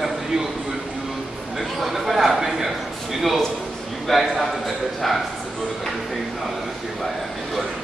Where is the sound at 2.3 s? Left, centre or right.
Centre.